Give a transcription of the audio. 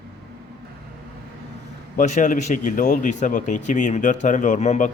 Başarılı bir şekilde olduysa bakın 2024 Tarım ve Orman Bakanlığı.